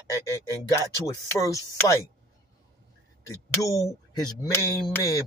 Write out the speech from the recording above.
and got to his first fight. The dude, his main man,